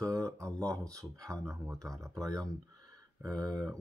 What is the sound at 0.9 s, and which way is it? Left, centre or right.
Speech, right.